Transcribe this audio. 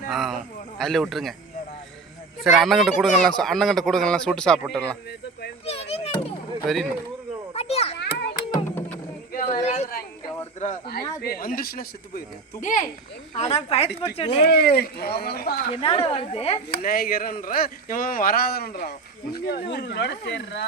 அதில் விட்டுருங்க. சரி, அண்ணங்கிட்ட கொடுங்கலாம், அண்ணங்கிட்ட கொடுங்கலாம், சுட்டு சாப்பிட்டுடலாம். சரி. வந்துருச்சுன்னா செத்து போயிரு. அட பயத்து போச்சோனே. என்னடா வருது? விநாயகர்ன்ற இவன் வராதன்றான்.